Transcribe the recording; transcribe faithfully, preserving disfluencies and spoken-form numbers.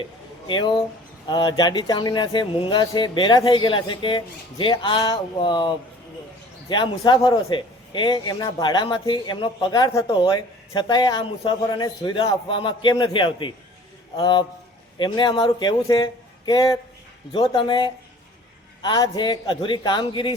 એઓ અ, જાડી ચામડીના છે, મૂંગા છે, બેરા થઈ ગયેલા છે કે જે આ અ, જે આ મુસાફરો છે એ એમના ભાડામાંથી એમનો પગાર થતો હોય છતાંય આ મુસાફરોને સુવિધા આપવામાં કેમ નથી આવતી? અ, એમને અમારું કહેવું છે કે જો તમે આ જે અધૂરી કામગીરી.